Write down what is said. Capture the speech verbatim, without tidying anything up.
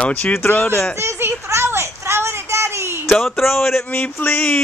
Don't you throw that. Susie, throw it. Throw it at Daddy. Don't throw it at me, please.